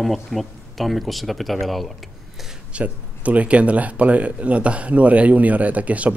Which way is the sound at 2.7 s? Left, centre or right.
Right.